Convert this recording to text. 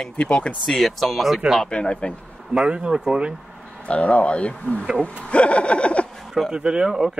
People can see if someone wants to pop in, I think. Am I even recording? I don't know, are you? Nope. Corrupted video? Okay.